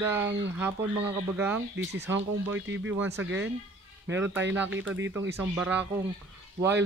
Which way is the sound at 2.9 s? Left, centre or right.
Centre.